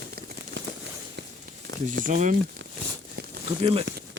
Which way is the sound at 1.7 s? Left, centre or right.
Right.